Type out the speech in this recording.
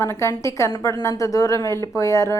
మన కంటికి కనపడినంత దూరం వెళ్ళిపోయారు.